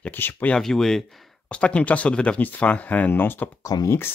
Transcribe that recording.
Jakie się pojawiły ostatnim czasem od wydawnictwa Nonstop Comics.